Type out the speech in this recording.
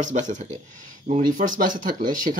বায়াসে থাকে এবং রিভার্স বায়াসে থাকলে সেখানে।